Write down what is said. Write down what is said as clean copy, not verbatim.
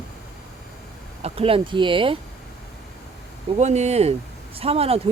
아클란디에 요거는 4만원.